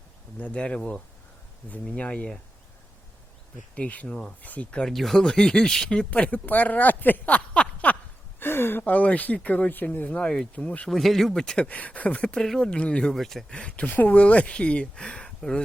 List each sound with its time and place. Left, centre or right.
0.3 s speech: centre
2.0 s speech: centre
3.8 s speech: centre
8.4 s a sound: left
8.8 s speech: left
10.8 s speech: centre